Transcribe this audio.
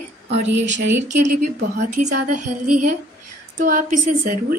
और ये शरीर के लिए भी बहुत ही ज़्यादा हेल्दी है, तो आप इसे ज़रूर।